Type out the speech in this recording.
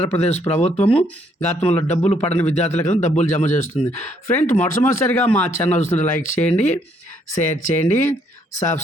ఆంధ్రప్రదేశ్ ప్రభుత్వము గతంలో డబ్బులు పడని విద్యార్థులకు డబ్బులు జమ చేస్తుంది. ఫ్రెండ్స్, మొట్టమొదటిసారిగా మా ఛానల్ చూస్తుంటే లైక్ చేయండి, షేర్ చేయండి.